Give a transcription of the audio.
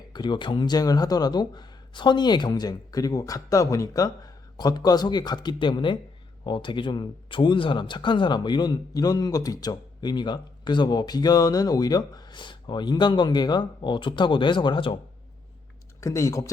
그리고 경쟁을 하더라도 선의의 경쟁, 그리고 같다 보니까 겉과 속이 같기 때문에 되게 좀 좋은 사람, 착한 사람, 뭐 이런 것도 있죠. 의미가. 그래서 뭐 비견은 오히려 인간관계가 좋다고도 해석을 하죠. 근데 이 겁재